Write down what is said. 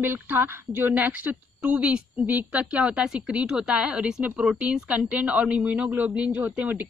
Milk था जो next 2 week तक क्या होता है, सिक्रीट होता है, और इसमें प्रोटीन्स कंटेंट और इम्यूनोग्लोबुलिन जो होते हैं वो।